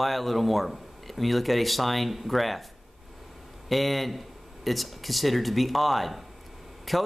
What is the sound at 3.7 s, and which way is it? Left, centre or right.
A man's voice, centre.